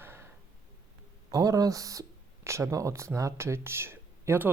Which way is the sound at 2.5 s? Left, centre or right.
Right.